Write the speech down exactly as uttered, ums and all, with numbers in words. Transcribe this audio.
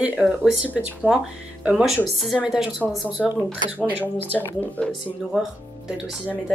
Et euh, aussi petit point, euh, moi je suis au sixième étage sans ascenseur, donc très souvent les gens vont se dire bon euh, c'est une horreur d'être au sixième étage.